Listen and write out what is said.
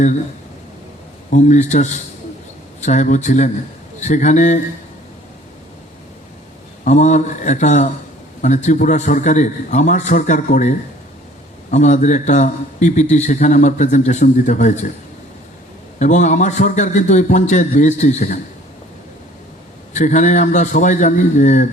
Home minister সাহেবও ছিলেন। সেখানে আমার একটা, মানে ত্রিপুরা সরকারের, আমার সরকার করে আমাদের একটা পিপিটি সেখানে আমার প্রেজেন্টেশন দিতে হয়েছে। এবং আমার সরকার কিন্তু ওই পঞ্চায়েত বেসডই। সেখানে আমরা সবাই জানি যে।